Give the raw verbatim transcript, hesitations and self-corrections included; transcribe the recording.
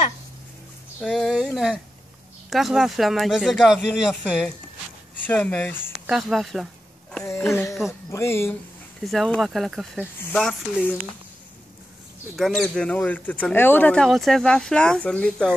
אה, הנה. קח ופלה, מייקל. מזג האוויר יפה, שמש. קח ופלה. הנה, פה. בריאים. תיזהרו רק על הקפה. ופלים. גן עדן, אוהל, תצלמי את האוהל. אהוד, אתה רוצה ופלה? תצלמי את האוהל.